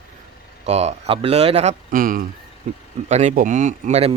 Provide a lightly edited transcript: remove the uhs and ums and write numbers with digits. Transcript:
ก็เอาไปเลยนะครับ อันนี้ผมไม่ได้